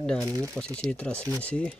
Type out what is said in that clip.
Dan ini posisi transmisi.